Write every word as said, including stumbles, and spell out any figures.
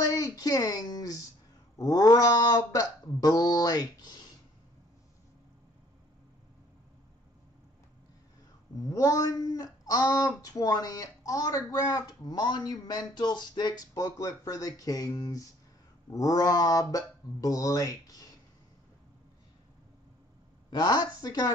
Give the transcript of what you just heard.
A Kings, Rob Blake. One of twenty autographed Monumental Sticks booklet for the Kings, Rob Blake. Now that's the kind